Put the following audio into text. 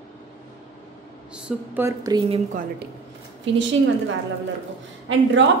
Super premium quality. Finishing வந்து வேறு லெவலில் இருக்கும். And drop.